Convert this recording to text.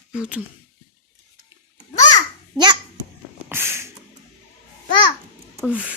Buldum. Ya. Uf.